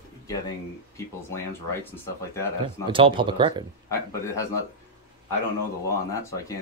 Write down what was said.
Getting people's lands rights and stuff like that. Yeah, it's all public record. But it has not, I don't know the law on that, so I can't.